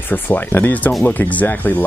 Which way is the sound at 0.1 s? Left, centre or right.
Left.